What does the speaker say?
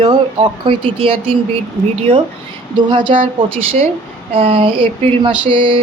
অক্ষয় তৃতীয়ার দিন video 2025-এর April মাসে।